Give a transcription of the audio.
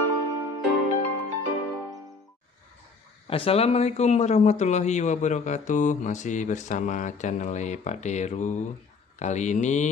Assalamualaikum warahmatullahi wabarakatuh. Masih bersama channel Pak Deru. Kali ini